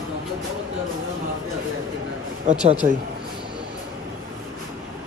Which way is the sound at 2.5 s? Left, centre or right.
Right.